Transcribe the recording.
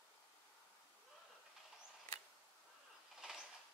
(no speech)